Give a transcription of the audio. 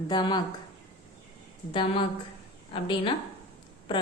தமக், தமக் அப்படின்னா.